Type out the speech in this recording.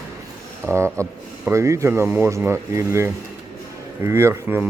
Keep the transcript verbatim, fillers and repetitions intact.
А отправителя можно или в верхнем.